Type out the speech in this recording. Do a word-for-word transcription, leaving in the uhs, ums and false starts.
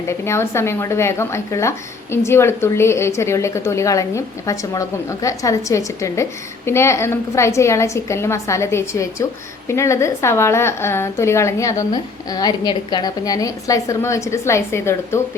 പിന്നെ ആ ഒരു സമയം കൊണ്ട് വേഗം അതിക്കുള്ള ഇഞ്ചി, വെളുത്തുള്ളി, ചെറിയുള്ളിയൊക്കെ തൊലി കളഞ്ഞ് പച്ചമുളകും ഒക്കെ ചതച്ച് വെച്ചിട്ടുണ്ട്. പിന്നെ നമുക്ക് ഫ്രൈ ചെയ്യാനുള്ള ചിക്കനിൽ മസാല തേച്ച് വെച്ചു. പിന്നെ ഉള്ളത് സവാള തൊലി കളഞ്ഞ് അതൊന്ന് അരിഞ്ഞെടുക്കുകയാണ്. അപ്പം ഞാൻ സ്ലൈസർമ വെച്ചിട്ട് സ്ലൈസ് ചെയ്തെടുത്തു.